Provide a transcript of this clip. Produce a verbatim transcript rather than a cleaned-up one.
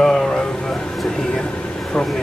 Over to here from the